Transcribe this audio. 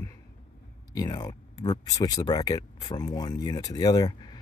you know, switch the bracket from one unit to the other.